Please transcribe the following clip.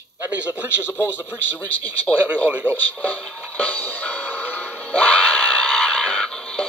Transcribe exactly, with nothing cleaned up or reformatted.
That means the preacher's supposed to preach to reach each. Oh, help me, Holy Ghost. Ah!